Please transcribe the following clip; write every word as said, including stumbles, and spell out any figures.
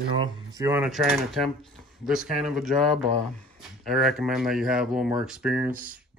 You know, if you wanna try and attempt this kind of a job, uh, I recommend that you have a little more experience.